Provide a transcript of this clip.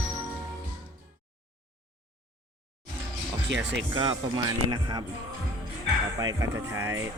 พอเขี่ยเสร็จก็ประมาณนี้นะครับ ต่อไปก็จะใช้